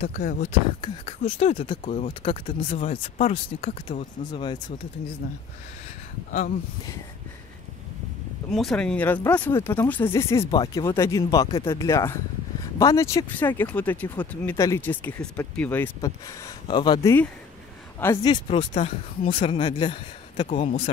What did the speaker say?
Такая вот, что это такое, вот как это называется? Парусник, как это вот называется, вот это не знаю. Мусор они не разбрасывают, потому что здесь есть баки. Вот один бак это для баночек всяких вот этих вот металлических из-под пива, из-под воды. А здесь просто мусорная для такого мусора.